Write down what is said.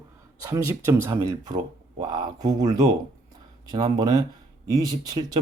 30.31%. 와, 구글도 지난번에 27.